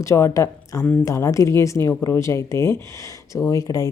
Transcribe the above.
చోట అంత అలా తిరిగేసినాయి ఒక రోజు అయితే. సో ఇక్కడ.